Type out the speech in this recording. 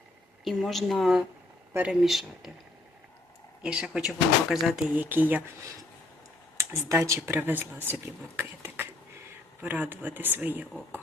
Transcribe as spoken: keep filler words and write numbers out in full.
І можна перемішати. Я ще хочу вам показати, який я з дачі привезла собі букетик. Порадувати своє око.